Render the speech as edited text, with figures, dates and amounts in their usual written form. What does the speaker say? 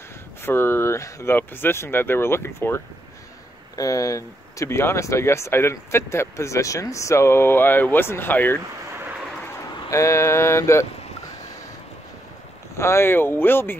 for the position that they were looking for. And to be honest, I guess I didn't fit that position, so I wasn't hired. And I will be